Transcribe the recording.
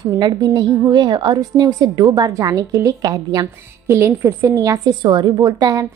Minute भी नहीं हुए हैं और उसने उसे 2 बार जाने के लिए कह दिया। किलेन फिर से निया से सॉरी बोलता है।